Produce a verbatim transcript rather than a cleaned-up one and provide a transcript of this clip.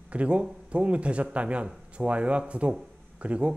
그리고 도움이 되셨다면 좋아요와 구독, 그리고